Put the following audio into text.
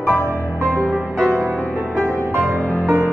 (no speech)